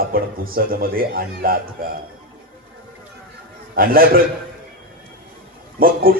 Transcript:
आपण पुसदमध्ये आणलात का? आणलाय? मग कुठल्या?